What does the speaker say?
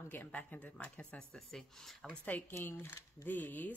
I'm getting back into my consistency. I was taking these.